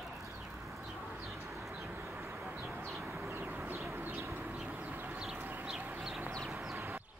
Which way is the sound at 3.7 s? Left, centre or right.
Right.